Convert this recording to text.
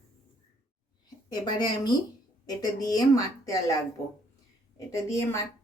এবারে আমি এটা দিয়ে মাখতে লাগবো। এটা দিয়ে।